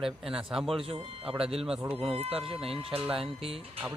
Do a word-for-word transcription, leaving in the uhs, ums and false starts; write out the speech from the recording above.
એના સાંભળશું, આપણા દિલમાં થોડું ઘણું ઉતારશું ને ઇન્શાલ્લાહ એનાથી આપણી.